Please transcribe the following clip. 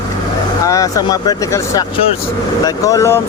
Sa mga vertical structures like columns,